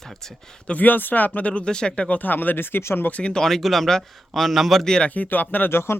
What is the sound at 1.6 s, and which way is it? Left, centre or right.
Speech, centre.